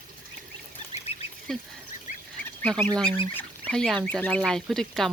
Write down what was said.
เรากำลังพยายามจะละลายพฤติกรรม